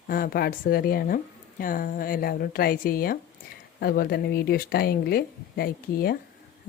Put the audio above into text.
Parts കറിയാണ്. എല്ലാവരും try ചെയ്യുക. അതുപോലെ തന്നെ വീഡിയോ ഇഷ്ടമായെങ്കിൽ ലൈക്ക് ചെയ്യുക.